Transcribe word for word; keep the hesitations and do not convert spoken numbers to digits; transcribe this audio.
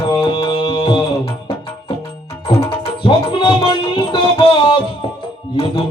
ಸ್ವಪ್ನ ಮಂಟಪ ಇದು.